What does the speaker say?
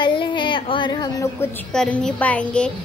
कल है और हम लोग कुछ कर नहीं पाएंगे।